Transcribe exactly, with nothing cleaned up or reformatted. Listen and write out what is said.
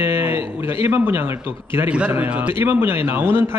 어. 우리가 일반 분양을 또 기다리고, 있잖아요. 기다리고 있죠. 그 일반 분양에 나오는.